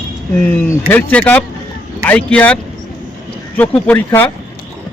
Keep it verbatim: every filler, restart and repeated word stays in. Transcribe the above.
Health check up, eye care, চক্ষু পরীক্ষা।